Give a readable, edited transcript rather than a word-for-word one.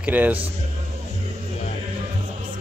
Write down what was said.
It is.